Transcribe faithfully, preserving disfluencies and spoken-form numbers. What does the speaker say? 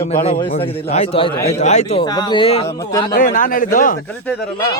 ಬಹಳ ವಯಸ್ಸಾಗಿದೆ ಇಲ್ಲ. ಆಯ್ತು ಆಯ್ತು ಆಯ್ತು ಆಯ್ತು ಬರ್ರಿ. ಏ, ನಾನು ಹೇಳಿದ್ದು. ಕಲಿತಾ ಇದಾರಲ್ಲ.